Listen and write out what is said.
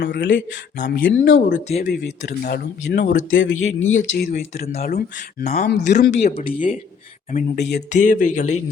அவர்களே, நாம் என்ன ஒரு தேவை வைத்திருந்தாலும், என்ன ஒரு தேவையை நீயத் செய்து வைத்திருந்தாலும், நாம் விரும்பியபடியே நம்மினுடைய தேவைகளை.